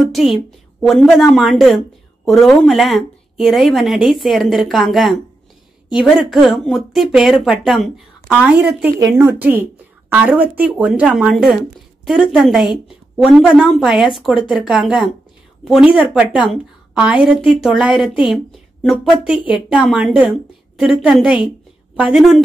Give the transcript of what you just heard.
1809ஆம் ஆண்டு ரோமில் இறைவனடி சேர்ந்திருக்காங்க. இவருக்கு முத்தி பேறு பட்டம் 1861ஆம் ஆண்டு திருத்தந்தை 9ஆம் பயஸ் கொடுத்திருக்காங்க. புனிதர் பட்டம் 1938ஆம் ஆண்டு திருத்தந்தை 11.